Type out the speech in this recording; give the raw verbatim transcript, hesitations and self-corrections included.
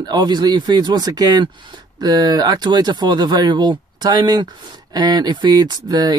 Obviously it feeds once again the actuator for the variable timing, and it feeds the